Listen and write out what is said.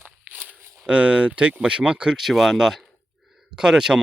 Tek başıma 40 civarında karaçam.